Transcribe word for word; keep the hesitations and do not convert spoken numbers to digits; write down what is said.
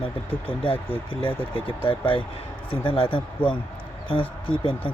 มันเป็นทุกข์ทนยาก เกิดขึ้นแล้วเกิดแก่เจ็บตายไป สิ่งทั้งหลายทั้งปวง ทั้งที่เป็นทั้ง